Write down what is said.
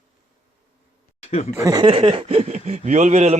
Bir yol verelim.